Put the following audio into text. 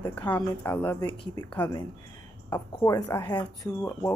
The comments, I love it. Keep it coming. Of course, I have to